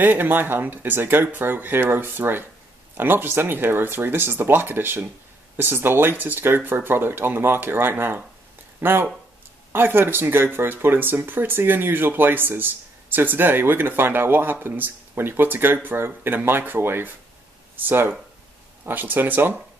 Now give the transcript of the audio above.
Here in my hand is a GoPro Hero3. And not just any Hero 3, this is the Black Edition. This is the latest GoPro product on the market right now. Now, I've heard of some GoPros put in some pretty unusual places, so today we're going to find out what happens when you put a GoPro in a microwave. So, I shall turn it on.